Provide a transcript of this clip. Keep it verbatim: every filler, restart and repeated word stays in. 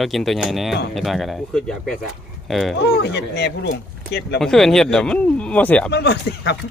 เรากินตัวใหญ่แน่เฮ็ดมาก็ได้ กูคืออยากแปะซะ เออ โอ้ยเฮ็ดแน่ผู้ลุงเฮ็ดแล้ว มันคือเฮ็ดแล้วมันบ่เสียบ มันบ่เสียบ